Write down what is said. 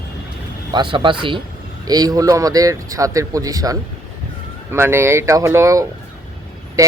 পাশাপাশি এই হলো আমাদের ছাদের পজিশন, মানে এটা হলো।